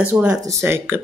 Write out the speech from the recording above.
That's all I have to say. Goodbye.